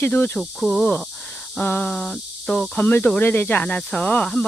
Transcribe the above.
위치도 좋고 또 건물도 오래되지 않아서 한번.